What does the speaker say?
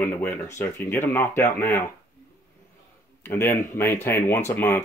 In the winter. So if you can get them knocked out now and then maintain once a month.